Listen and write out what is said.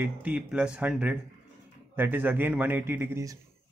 80 plus 100, that is again 180 degrees.